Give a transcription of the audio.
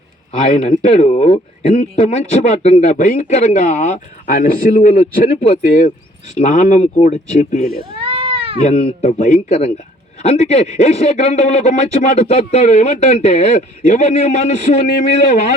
ఆయన అంటాడు, ఎంత మంచి మాట అంటే భయంకరంగా ఆయన సిలువలో చనిపోతే స్నానం కూడా చేపియలేదు. ఎంత భయంకరంగా. అందుకే యెషయా గ్రంథంలో ఒక మంచి మాట చదువుతాడు. ఏమంటే, ఎవని మనసు నీ మీద.